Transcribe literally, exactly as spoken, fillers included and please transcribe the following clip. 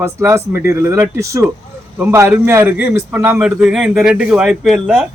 First class material. இதெல்லாம் tissue, ரொம்ப அருமையாக இருக்குது. மிஸ் பண்ணாமல் எடுத்துக்கங்க. இந்த ரேட்டுக்கு வாய்ப்பே இல்லை.